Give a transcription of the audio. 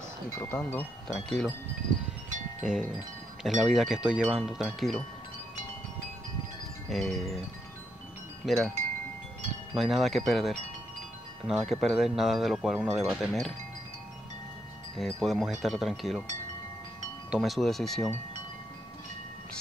Disfrutando, tranquilo. Es la vida que estoy llevando, tranquilo. Mira, no hay nada que perder. Nada que perder, nada de lo cual uno deba temer. Podemos estar tranquilos. Tome su decisión.